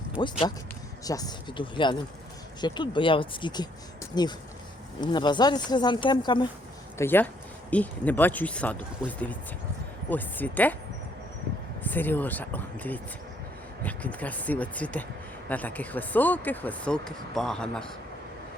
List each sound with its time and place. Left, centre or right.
0.2 s speech: centre
11.8 s speech: centre